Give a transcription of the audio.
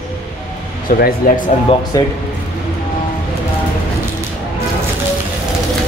So guys, let's unbox it.